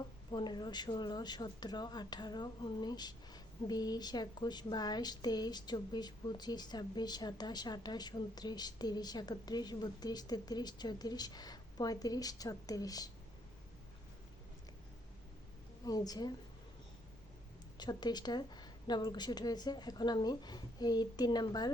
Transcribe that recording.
15, 16, 17, 18, 19, 20, 21, 22, 23, 24, 25, 26, 27, 28, 29, 30, 31, 32, 33, 34, 35, 36। এই যে 36টা double crochet হয়েছে। এখন আমি এই 3 নাম্বার।